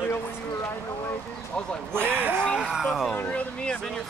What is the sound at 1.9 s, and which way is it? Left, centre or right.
Speech, right.